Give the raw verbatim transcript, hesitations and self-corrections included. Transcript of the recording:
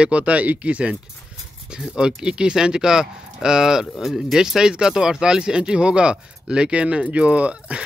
एक होता है इक्कीस इंच, और इक्कीस इंच का डिश साइज़ का तो अड़तालीस इंच ही होगा, लेकिन जो।